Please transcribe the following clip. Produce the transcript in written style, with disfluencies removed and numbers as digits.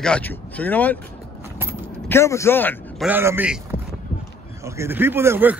Got you. So you know what? Camera's on, but not on me. Okay, the people that work